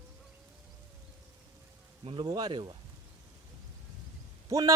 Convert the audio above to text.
म्हणलं, वा रे वा. पुन्हा.